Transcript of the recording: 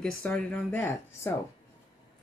Get started on that. So.